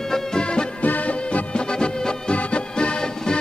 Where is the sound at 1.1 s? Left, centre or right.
Left.